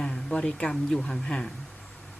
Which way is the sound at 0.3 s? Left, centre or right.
Centre.